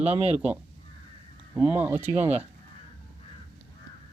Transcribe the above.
எல்லாமே இருக்கும். சும்மா வச்சுக்கோங்க.